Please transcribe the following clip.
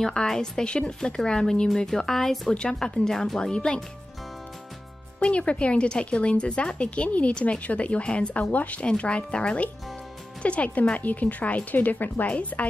Your eyes, they shouldn't flick around when you move your eyes or jump up and down while you blink. When you're preparing to take your lenses out, again you need to make sure that your hands are washed and dried thoroughly. To take them out, you can try two different ways. I